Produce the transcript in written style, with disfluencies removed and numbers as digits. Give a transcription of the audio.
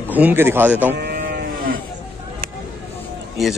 घूम के दिखा देता हूँ। ये।